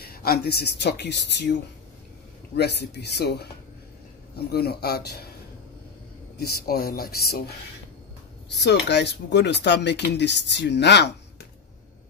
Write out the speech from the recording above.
And this is turkey stew recipe. So I'm going to add this oil like so. So guys, we're going to start making this stew now.